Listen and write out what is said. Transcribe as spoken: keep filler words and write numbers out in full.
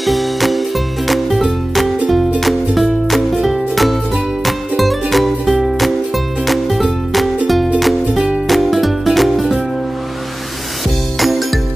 (no speech)